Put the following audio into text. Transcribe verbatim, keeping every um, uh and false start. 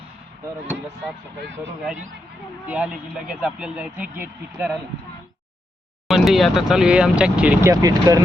तर म्हणलं साफसफाई करू गाडी. ते आले की लगेच आपल्याला जायचं गेट फिट करायला. म्हणजे आता चालू आहे आमच्या खिडक्या फिट करणं.